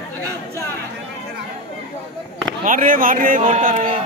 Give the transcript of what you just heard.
মার রে, মার রে, বলটা রে।